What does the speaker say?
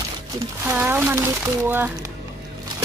กินเท้ามันดีกว่า